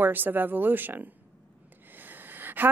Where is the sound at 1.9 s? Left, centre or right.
Right.